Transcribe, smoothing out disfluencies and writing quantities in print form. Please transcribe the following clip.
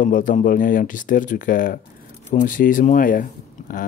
Tombol-tombolnya yang di setir juga fungsi semua ya.